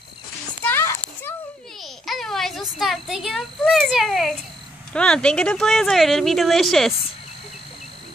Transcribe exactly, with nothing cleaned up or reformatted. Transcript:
Stop telling me! Otherwise, I'll start thinking of Blizzard. Come on, think of the blizzard. It'll be delicious.